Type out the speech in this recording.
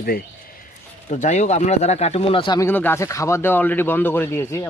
তো যাই হোক, আপনারা যারা কাটিমন আছে, আমি কিন্তু গাছে খাবার দেওয়া অলরেডি বন্ধ করে দিয়েছি।